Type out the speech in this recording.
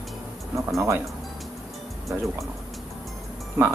なんか長いな。大丈夫かな。まあ。